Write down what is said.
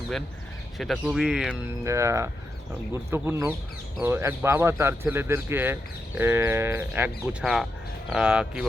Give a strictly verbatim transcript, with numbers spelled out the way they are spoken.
রাখবেন, সেটা খুবই গুরুত্বপূর্ণ। এক বাবা তার ছেলেদেরকে এক গোছা কি।